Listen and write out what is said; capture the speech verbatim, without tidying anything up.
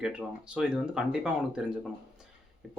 கேட்டுருவாங்க. So இது வந்து கண்டிப்பாக உங்களுக்கு தெரிஞ்சுக்கணும். இப்போ.